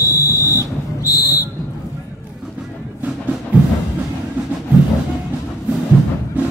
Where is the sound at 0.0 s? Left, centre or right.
Left.